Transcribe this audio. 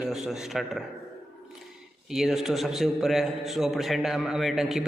दोस्तों स्टार्टर ये दोस्तों सबसे ऊपर है 100% हमें टंकी।